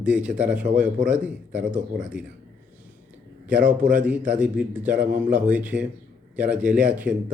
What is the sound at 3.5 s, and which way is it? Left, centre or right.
Speech, centre.